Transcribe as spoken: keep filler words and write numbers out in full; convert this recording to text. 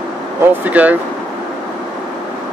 Off you go.